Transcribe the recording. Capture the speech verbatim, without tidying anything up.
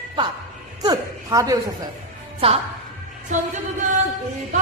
빡! 끝! 다 배우셨어요. 자, 전주국은 일 번.